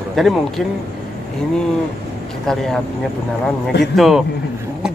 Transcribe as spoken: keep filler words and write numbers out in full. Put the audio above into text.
Jadi mungkin ini kita lihatnya benarannya gitu.